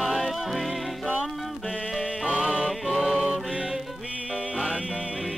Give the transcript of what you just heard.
Someday, of glory, we.